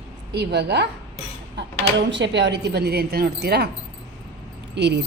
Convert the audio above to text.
ಇವಾಗ round shape ಯಾವ ರೀತಿ ಬಂದಿದೆ ಅಂತ ನೋಡ್ತೀರಾ? ಈ ರೀತಿ.